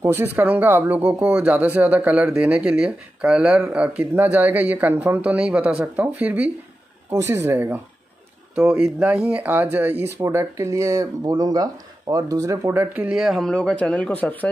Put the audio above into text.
कोशिश करूंगा आप लोगों को ज़्यादा से ज़्यादा कलर देने के लिए। कलर कितना जाएगा ये कंफर्म तो नहीं बता सकता हूँ, फिर भी कोशिश रहेगा। तो इतना ही आज इस प्रोडक्ट के लिए बोलूँगा, और दूसरे प्रोडक्ट के लिए हम लोगों का चैनल को सब्सक्राइब।